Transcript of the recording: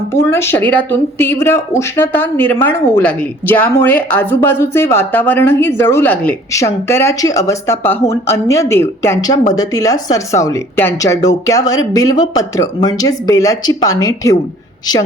संपूर्ण शरीरातून तीव्र उष्णता निर्माण होऊ लागली, ज्यामुळे आजूबाजूचे वातावरणही जळू लागले. शंकराची अवस्था पाहून अन्य देव त्यांच्या मदतीला सरसावले. त्यांच्या डोक्यावर बिल्वपत्र म्हणजेच बेलाची पाने ठेवून.